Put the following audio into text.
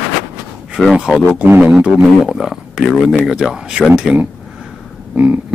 实际上好多功能都没有的，比如那个叫悬停。